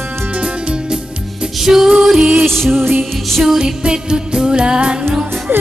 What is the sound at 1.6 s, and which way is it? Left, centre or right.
Music, centre.